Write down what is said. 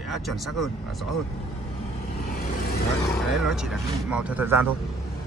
Chuẩn xác hơn và rõ hơn. Đấy, nó chỉ là cái bị màu theo thời gian thôi.